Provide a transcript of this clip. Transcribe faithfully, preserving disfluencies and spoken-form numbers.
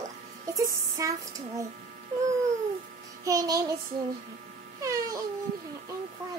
It's a soft toy. Mm. Her name is Uniheart. Hi, I'm Uniheart. I'm quiet.